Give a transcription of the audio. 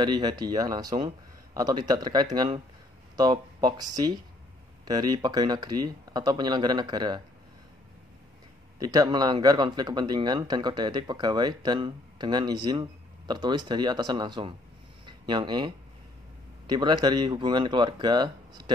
Dari hadiah langsung atau tidak terkait dengan tupoksi dari pegawai negeri atau penyelenggara negara. Tidak melanggar konflik kepentingan dan kode etik pegawai dan dengan izin tertulis dari atasan langsung. Yang E, diperoleh dari hubungan keluarga,